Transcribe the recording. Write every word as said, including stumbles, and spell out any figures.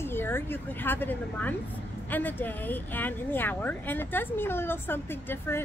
Year, you could have it in the month and the day and in the hour, and it does mean a little something different.